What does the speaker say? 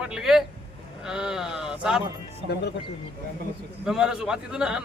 ಪಾಟೀಲ್ಗೆ ಸಾಥ್, ಬೆಂಬಲಿಸು. ಮತ್ತು ಇದನ್ನ.